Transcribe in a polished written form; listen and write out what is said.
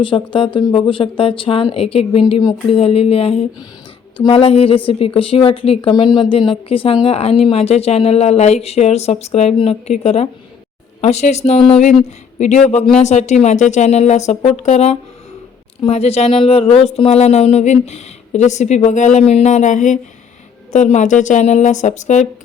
शकता. तुम्ही बघू शकता, छान एक एक भेंडी मोकळी झालेली आहे. तुम्हाला ही रेसिपी कशी वाटली कमेंटमध्ये नक्की सांगा आणि माझ्या चॅनलला like, share, subscribe नक्की करा. असेच नवनवीन व्हिडिओ बघण्यासाठी माझ्या चॅनलला सपोर्ट करा. माझ्या चॅनलवर रोज तुम्हाला नवनवीन रेसिपी बघायला मिळणार आहे, तर माझ्या चॅनलला सबस्क्राईब.